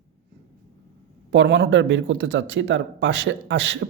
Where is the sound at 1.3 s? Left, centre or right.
Right.